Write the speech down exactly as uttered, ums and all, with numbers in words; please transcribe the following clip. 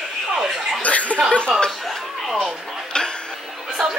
Hold on. No, no. So.